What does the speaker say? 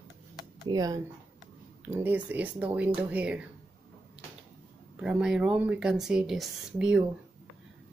Yan. And this is the window here. From my room, we can see this view.